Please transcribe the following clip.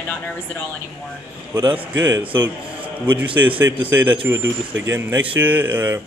Not nervous at all anymore. Well, that's good. So would you say it's safe to say that you would do this again next year?